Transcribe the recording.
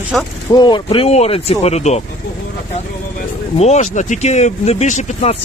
Що? При оранці передок. Можна, тільки не більше 15.